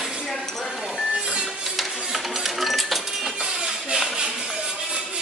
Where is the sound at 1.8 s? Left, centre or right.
Centre.